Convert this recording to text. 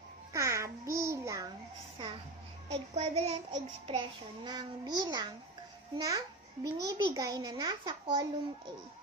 Kabilang sa equivalent expression ng bilang na binibigay na nasa column A.